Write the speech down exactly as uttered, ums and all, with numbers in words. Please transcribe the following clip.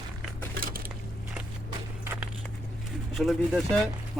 আসলে বিদেশে।